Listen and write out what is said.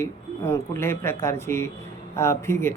कुठल्याही प्रकारची फी घेत.